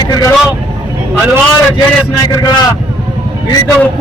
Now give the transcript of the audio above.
ನಾಯಕರುಗಳು, ಹಲವಾರು ಜೆಡಿಎಸ್ ನಾಯಕರುಗಳ ವಿರುದ್ಧವೂ.